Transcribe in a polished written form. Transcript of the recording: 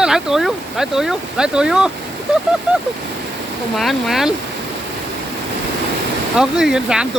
หลายตัวอยู่ หลายตัวอยู่ หลายตัวอยู่ หมาน หมาน เอา คือเห็นสามตัว